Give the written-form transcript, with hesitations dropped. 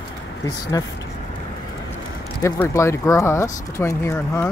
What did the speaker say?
He sniffed every blade of grass between here and home.